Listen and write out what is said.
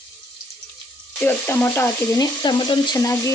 ಇವಾಗ ಟೊಮೊಟೊ ಹಾಕಿದ್ದೀನಿ. ಟೊಮೊಟೊನ ಚೆನ್ನಾಗಿ.